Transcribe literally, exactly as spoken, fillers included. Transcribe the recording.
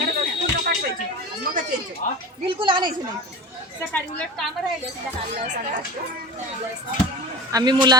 पूर्ण पाठवायची, मगच यायचं, बिलकुल आणायची नाही. सकाळी उलट काम राहिले. आम्ही मुला.